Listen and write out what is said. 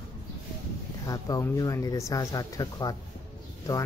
ဒါပေါင်မြို့ကနေတစားစားထွက်ခွာသွား